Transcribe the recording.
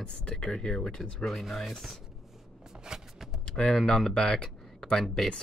Sticker here, which is really nice. And on the back, you can find base.